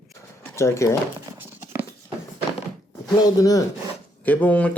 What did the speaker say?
자, 이렇게 플라우드는 개봉을.